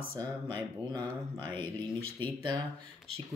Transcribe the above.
Mai bună, mai liniștită și cu